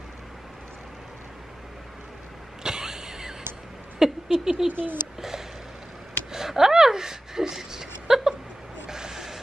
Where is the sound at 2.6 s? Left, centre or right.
Centre.